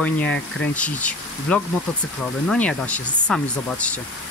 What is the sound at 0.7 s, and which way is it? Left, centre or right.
Speech, centre.